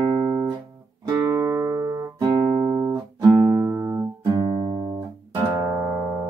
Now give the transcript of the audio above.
(no speech)